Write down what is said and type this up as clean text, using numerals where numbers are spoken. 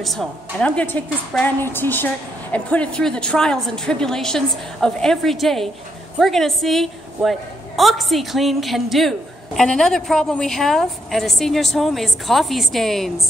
Home. And I'm going to take this brand new t-shirt and put it through the trials and tribulations of every day. We're going to see what OxiClean can do. And another problem we have at a senior's home is coffee stains.